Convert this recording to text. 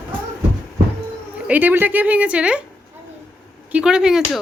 এই টেবিলটা কে ভেঙেছে রে? কি করে ভেঙেছো?